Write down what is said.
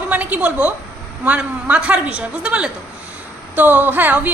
মানে কি বলবো, মাথার বিষয়, বুঝতে পারলে তো? তো হ্যাঁ।